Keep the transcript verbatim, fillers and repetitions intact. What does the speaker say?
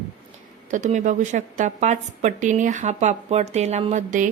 तर तुम्ही बघू शकता, पाच पटीने हा पापड तेलामध्ये.